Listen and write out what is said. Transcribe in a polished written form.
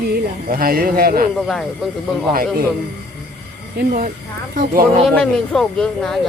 ดีล่ะ ไปให้เยอะแค่นั้น บ่ได้เพิ่นสิเบิ่งออกเองเพิ่น เห็นบ่เฮา คนนี้ไม่มีโชคเยอะนะ